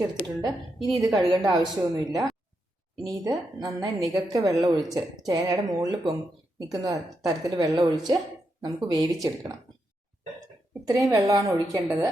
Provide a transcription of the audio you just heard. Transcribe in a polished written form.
എടുത്തിട്ടുണ്ട്. ഇനി ഇത് കഴുകേണ്ട ആവശ്യമൊന്നുമില്ല. ഇനി ഇത് നന്നായി നികക്കെ വെള്ളം ഒഴിച്ച് ചേനയുടെ മുകളിൽ നിൽക്കുന്ന തരത്തിൽ വെള്ളം ഒഴിച്ച് നമുക്ക് വേവിച്ചെടുക്കണം. ഇത്രയും വെള്ളമാണ് ഒഴിക്കേണ്ടത്.